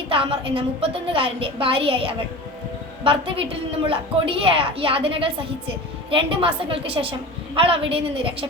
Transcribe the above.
താമർ എന്ന 31-കാരന്റെ ഭാര്യയായി അവൾ. ഭർത്തൃവീട്ടിൽ നിന്നുമുള്ള കൊടിയ യാതനകൾ സഹിച്ച് 2 മാസങ്ങൾക്ക് ശേഷം അവൾ അവിടെ നിന്ന് രക്ഷപ്പെട്ടു.